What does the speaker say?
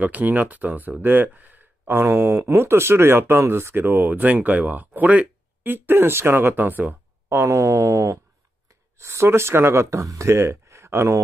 が気になってたんですよ。で、もっと種類あったんですけど、前回は。これ、1点しかなかったんですよ。それしかなかったんで、